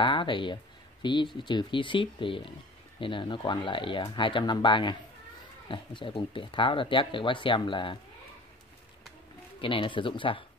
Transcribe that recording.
Thì phí trừ phí ship thì nên là nó còn lại 253 ngàn. Đây, mình sẽ cùng tháo ra test cho các bác xem là cái này nó sử dụng sao.